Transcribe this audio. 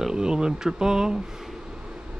That little bit drip off.